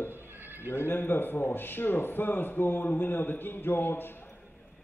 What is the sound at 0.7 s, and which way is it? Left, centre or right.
A man's voice, left.